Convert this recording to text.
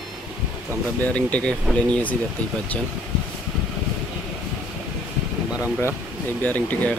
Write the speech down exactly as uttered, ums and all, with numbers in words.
তো আমরা বেয়ারিংটাকে খুলে নিয়েছি, দেখতেই পাচ্ছেন। আবার আমরা এই বেয়ারিংটিকে।